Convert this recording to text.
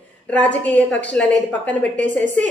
రాజకీయ కక్షలు అనేది పక్కన పెట్టేసేసి.